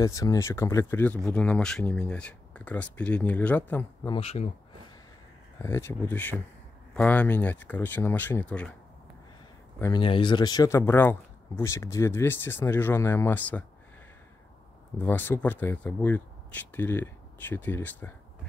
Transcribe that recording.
Мне еще комплект придет, буду на машине менять. Как раз передние лежат там на машину, а эти буду еще поменять. Короче, на машине тоже поменяю. Из расчета брал бусик 2200, снаряженная масса. Два суппорта, это будет 4400.